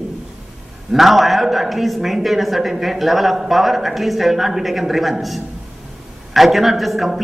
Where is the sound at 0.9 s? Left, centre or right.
Centre.